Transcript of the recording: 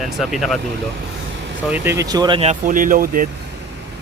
Yan sa pinakadulo. So ito yung itsura niya, fully loaded.